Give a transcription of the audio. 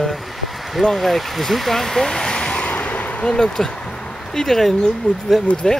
Belangrijk bezoek aankomt. Dan loopt er, iedereen moet weg.